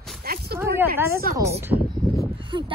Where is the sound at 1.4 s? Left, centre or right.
Centre.